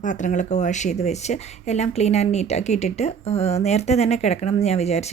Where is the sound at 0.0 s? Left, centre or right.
Left.